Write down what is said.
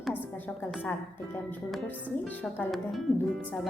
আজকে সকাল 7 থেকে আমি শুরু করছি। সকালে দেখেন দুধ চা।